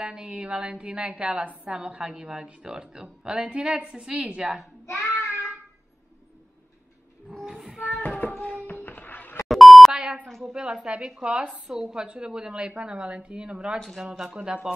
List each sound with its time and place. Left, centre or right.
0.0 s a woman's voice: centre
4.8 s child singing: left
7.2 s a sound: centre
8.2 s a sound: left
9.5 s beep: centre
10.2 s a woman's voice: centre
10.5 s a woman's voice: centre
13.7 s a woman's voice: centre
14.3 s a woman's voice: centre